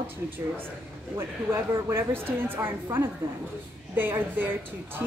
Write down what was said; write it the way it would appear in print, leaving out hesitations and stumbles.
Teachers, whatever students are in front of them, they are there to teach.